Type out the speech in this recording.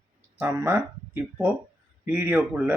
நம்ம இப்போது வீடியோக்குள்ளே.